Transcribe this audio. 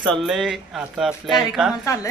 चाललंय आता आपल्या एका कार्यक्रमाला चाललंय.